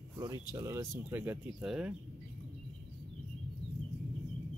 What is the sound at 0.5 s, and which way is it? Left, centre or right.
Speech, centre.